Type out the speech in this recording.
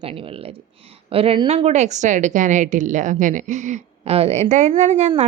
കണിവെള്ളരി. ഒരെണ്ണം കൂടെ എക്സ്ട്രാ എടുക്കാനായിട്ടില്ല. അങ്ങനെ എന്തായിരുന്നാലും ഞാൻ.